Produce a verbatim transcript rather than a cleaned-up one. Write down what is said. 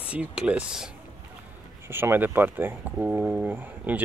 Circles și așa mai departe, cu.